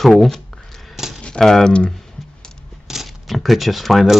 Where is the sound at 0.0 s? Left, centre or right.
Centre.